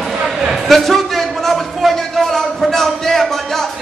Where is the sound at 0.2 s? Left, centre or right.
Centre.